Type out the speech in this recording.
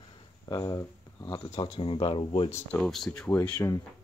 I'll have to talk to him about a wood stove situation.